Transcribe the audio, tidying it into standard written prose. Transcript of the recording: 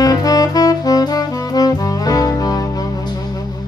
(no speech)